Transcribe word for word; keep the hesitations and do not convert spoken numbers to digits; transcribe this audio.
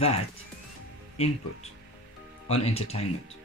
V A T input on entertainment.